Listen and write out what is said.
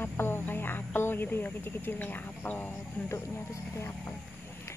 Apel, kayak apel gitu ya, kecil-kecil kayak apel, bentuknya tuh seperti apel.